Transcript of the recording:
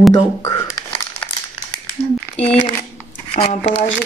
Гудок. И положить.